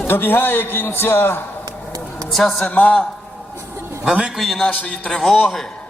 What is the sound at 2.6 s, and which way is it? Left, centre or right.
Speech, left.